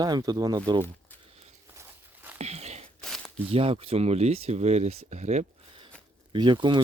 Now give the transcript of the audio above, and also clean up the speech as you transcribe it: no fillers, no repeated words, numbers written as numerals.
Тут на дорогу. Як в цьому лісі виріс гриб, в якому